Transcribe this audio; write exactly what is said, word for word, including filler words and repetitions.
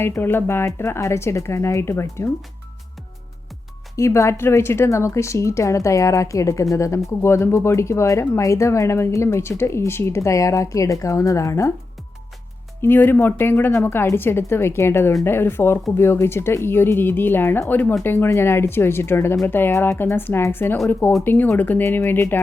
ആയിട്ടുള്ള ബാറ്റർ അരച്ചെടുക്കാനായിട്ട് പറ്റും. ഈ ബാറ്റർ വെച്ചിട്ട് നമുക്ക് ഷീറ്റാണ് തയ്യാറാക്കി എടുക്കുന്നത്. നമുക്ക് ഗോതമ്പ് പൊടിക്ക് പകരം മൈദ വേണമെങ്കിലും വെച്ചിട്ട് ഈ ഷീറ്റ് തയ്യാറാക്കി എടുക്കാവുന്നതാണ്. ഇനി ഒരു മുട്ടയും കൂടെ നമുക്ക് അടിച്ചെടുത്ത് വെക്കേണ്ടതുണ്ട്. ഒരു ഫോർക്ക് ഉപയോഗിച്ചിട്ട് ഈ ഒരു രീതിയിലാണ് ഒരു മുട്ടയും കൂടെ ഞാൻ അടിച്ചു വെച്ചിട്ടുണ്ട്. നമ്മൾ തയ്യാറാക്കുന്ന സ്നാക്സിന് ഒരു കോട്ടിങ് കൊടുക്കുന്നതിന് വേണ്ടിയിട്ടാണ്.